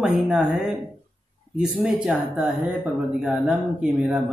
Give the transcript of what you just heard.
महीना है जिसमें चाहता है परवरदिगार आलम कि मेरा।